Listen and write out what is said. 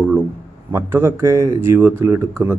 മറ്റതൊക്കെ ജീവിതത്തിലെടുക്കുന്ന.